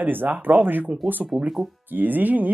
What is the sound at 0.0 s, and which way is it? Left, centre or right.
Speech, right.